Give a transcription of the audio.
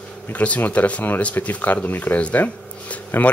Microsimul telefonului, respectiv cardul microSD. Memoria.